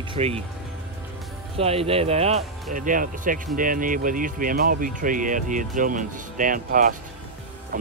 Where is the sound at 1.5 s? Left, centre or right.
Right.